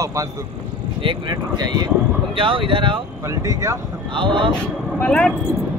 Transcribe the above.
5 2। एक मिनट रुक जाइए, तुम जाओ इधर आओ। पलटी क्या? आओ आओ। पलट।